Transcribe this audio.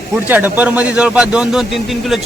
पुढच्या ढपरमध्ये जवळपास 2-2, 3-3 किलो.